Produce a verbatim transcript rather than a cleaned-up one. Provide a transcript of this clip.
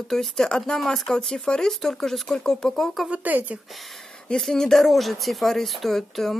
То есть одна маска от Сефоры столько же, сколько упаковка вот этих. Если не дороже Сефоры стоит.